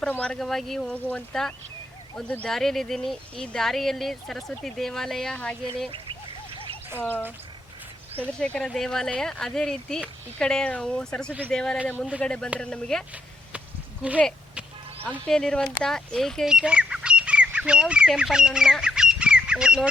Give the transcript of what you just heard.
ಮಾರ್ಗವಾಗಿ ಹೋಗುವಂಥ ಒಂದು ದಾರಿಯಲ್ಲಿದ್ದೀನಿ. ಈ ದಾರಿಯಲ್ಲಿ ಸರಸ್ವತಿ ದೇವಾಲಯ, ಹಾಗೆಯೇ ಚಂದ್ರಶೇಖರ ದೇವಾಲಯ. ಅದೇ ರೀತಿ ಈ ಕಡೆ ನಾವು ಸರಸ್ವತಿ ದೇವಾಲಯದ ಮುಂದುಗಡೆ ಬಂದರೆ ನಮಗೆ ಗುಹೆ, ಹಂಪಿಯಲ್ಲಿರುವಂಥ ಏಕೈಕ ಕೇವ್ ಟೆಂಪಲನ್ನು.